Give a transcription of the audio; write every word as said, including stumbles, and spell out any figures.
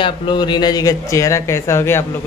आप लोग रीना जी का चेहरा कैसा हो गया आप लोग।